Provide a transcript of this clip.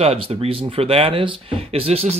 The reason for that is this is